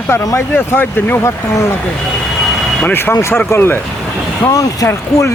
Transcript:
তার মাঝে 6 দিনও ভাত লাগে। মানে সংসার করলে? সংসার।